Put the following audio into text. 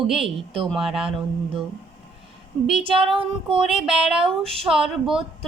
তোমার আনন্দ। বিচরণ করে বেড়াও সর্বত্র।